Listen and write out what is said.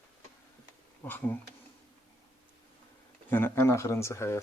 Baxın. Yəni ən axırıncı həyət.